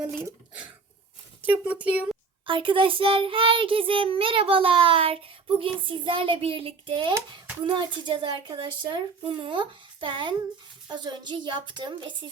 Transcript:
Alayım. Çok mutluyum. Arkadaşlar, herkese merhabalar. Bugün sizlerle birlikte bunu açacağız arkadaşlar. Bunu ben az önce yaptım ve siz